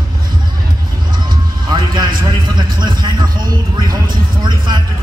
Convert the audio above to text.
Are you guys ready for the cliffhanger hold where he holds you 45 degrees?